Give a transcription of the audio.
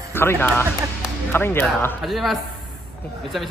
軽いな、軽いんだよな。始めます。めちゃめちゃ。